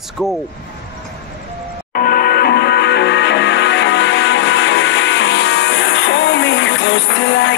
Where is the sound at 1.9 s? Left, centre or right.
Left.